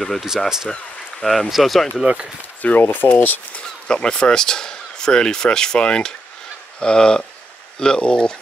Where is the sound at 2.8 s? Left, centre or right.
Left.